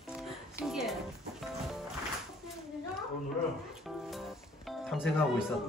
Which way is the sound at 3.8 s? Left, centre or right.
Centre.